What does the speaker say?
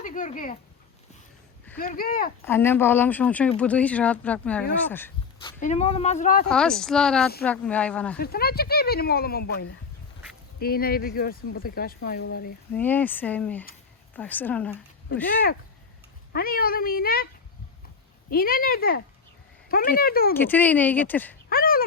Hadi gölgeye. Gölgeye yat. Annem bağlamış onu çünkü bıdığı hiç rahat bırakmıyor arkadaşlar. Benim oğlum az rahat etmiyor. Asla rahat bırakmıyor hayvana. Sırtına çıkıyor benim oğlumun boynu. İğneyi bir görsün bu da kaçma yolları. Niye sevmiyor? Baksana ona. Uş. Bıdık. Hani oğlum iğne? İğne nerede? Tommy nerede oğlum? Getir iğneyi getir. Hani oğlum?